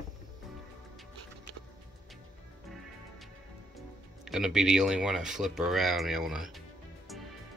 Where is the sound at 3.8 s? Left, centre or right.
Centre.